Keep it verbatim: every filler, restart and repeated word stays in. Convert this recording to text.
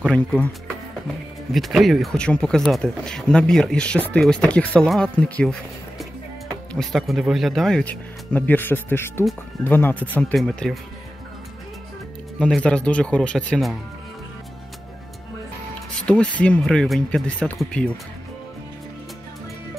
Скоренько відкрию і хочу вам показати. Набір із шести ось таких салатників. Ось так вони виглядають. Набір шести штук, дванадцять сантиметрів. На них зараз дуже хороша ціна. сто сім гривень п'ятдесят копійок.